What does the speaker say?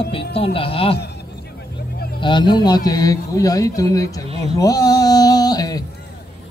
Bị ton đã hả? Nó nói thì cũng vậy, tụi này chẳng lo lúa.